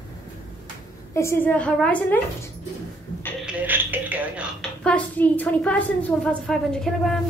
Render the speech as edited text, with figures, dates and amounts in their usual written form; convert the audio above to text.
This is a Horizon lift. This lift is going up. Capacity 20 persons, 1,500 kilograms.